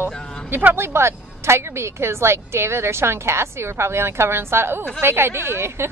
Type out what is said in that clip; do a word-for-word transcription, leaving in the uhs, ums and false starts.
You probably bought Tiger Beat because like David or Shaun Cassidy were probably on the cover and thought, oh, fake I D.